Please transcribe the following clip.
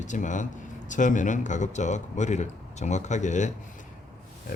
있지만 처음에는 가급적 머리를 정확하게.